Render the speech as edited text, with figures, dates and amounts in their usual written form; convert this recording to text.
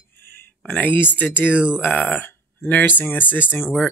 When I used to do nursing assistant work.